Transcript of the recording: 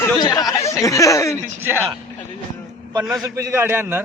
50 रुपयाची गाडी आणणार.